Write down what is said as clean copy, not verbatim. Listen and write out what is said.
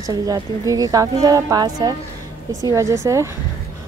चली जाती हूँ, क्योंकि काफ़ी ज़्यादा पास है, इसी वजह से।